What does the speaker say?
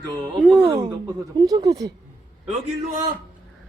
엎어서져, 엎어서져. 엄청 크지? 여기 일로 와.